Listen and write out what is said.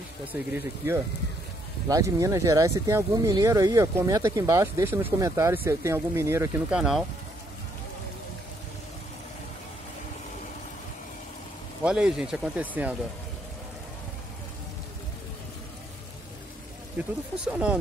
Essa igreja aqui, ó, lá de Minas Gerais. Se tem algum mineiro aí, ó, comenta aqui embaixo, deixa nos comentários se tem algum mineiro aqui no canal. Olha aí, gente, acontecendo, ó. E tudo funcionando.